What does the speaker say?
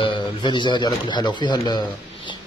الفاليزه هذه على كل حال وفيها.